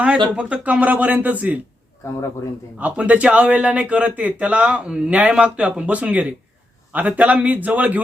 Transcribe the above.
नाही, तो फक्त कमरापर्यंतच येईल. कमरापर्यंत येईल. आपण त्याची अवहेलना नाही करत आहे, त्याला न्याय मागतोय आपण. बसून घे रे. आता त्याला मी जवळ घेऊन.